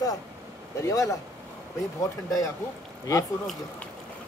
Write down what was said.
दरिया वाला भाई बहुत ठंडा है याकूब, आप सुनो क्या।